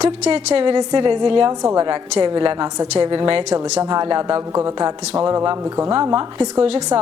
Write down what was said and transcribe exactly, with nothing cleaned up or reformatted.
Türkçe çevirisi rezilyans olarak çevrilen, aslında çevrilmeye çalışan, hala da bu konuda tartışmalar olan bir konu ama psikolojik sağlık.